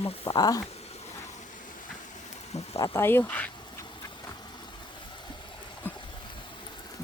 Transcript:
Magpaa. Magpaa tayo.